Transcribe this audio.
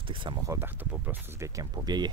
W tych samochodach to po prostu z wiekiem powieje.